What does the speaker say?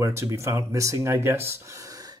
To be found missing, I guess.